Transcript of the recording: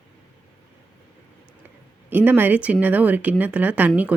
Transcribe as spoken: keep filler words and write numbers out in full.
இந்த மாதிரி சின்னதாக ஒரு கிண்ணத்தில் தண்ணி.